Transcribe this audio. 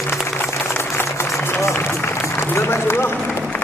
Ina mai ching lo.